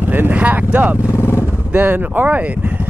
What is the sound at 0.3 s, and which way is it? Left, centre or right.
Speech, right.